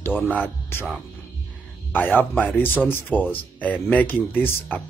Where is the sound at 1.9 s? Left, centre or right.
Left.